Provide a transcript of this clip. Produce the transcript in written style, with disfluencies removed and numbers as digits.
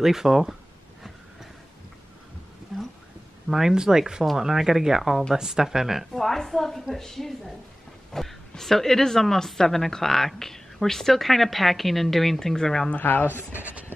Full. No. Mine's like full and I gotta get all the stuff in it. Well, I still have to put shoes in. So it is almost 7 o'clock. We're still kind of packing and doing things around the house.